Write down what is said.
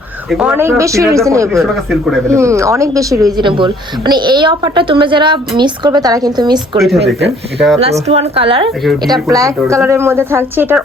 অনেক বেশি রিজনেবল। টাকা সেল করে available। অনেক বেশি রিজনেবল। মানে এই অফারটা তোমরা যারা মিস করবে, তারা কিন্তু মিস করে ফেলবে। এটা দেখেন, এটা last one colour. এটা একেবারে বিয়ে করে ফেলতে পারবে। ব্ল্যাক কালারের মধ্যে থাকছে। এটার।